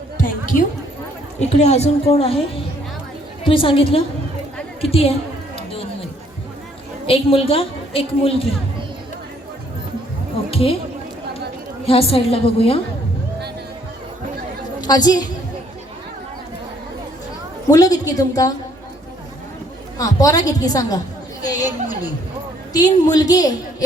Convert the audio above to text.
Thank you. इकडे अजून कोण आहे? तुम्ही सांगितलं किती आहे? दोन मुली. एक मुलगा, एक मुलगी. ओके, ह्या साईडला बघूया. आजी, मुलं कितकी तुमका? हां, पोरा कितकी सांगा. एक मुली. तीन मुलगे.